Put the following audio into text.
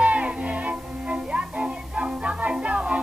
Ja.